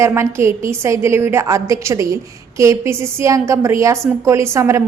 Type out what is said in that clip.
Chairman KT സൈതലവിയുടെ അധ്യക്ഷതയിൽ KPCC അംഗം റിയാസ് മുക്കോളി സമരം.